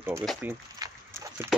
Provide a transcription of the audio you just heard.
Augustine.